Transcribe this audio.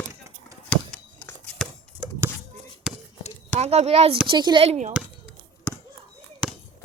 Kanka birazcık çekilelim ya.